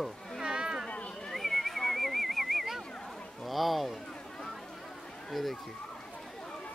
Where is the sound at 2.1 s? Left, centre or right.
Centre.